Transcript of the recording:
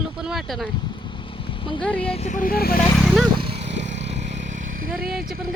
पण वाटत नाही. मग घरी यायची पण गडबड असते ना, घरी यायची पण.